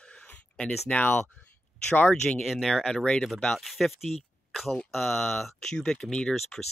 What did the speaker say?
and is now charging in there at a rate of about 50 cubic meters per